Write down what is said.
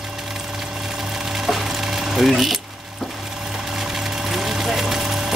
Allez-y.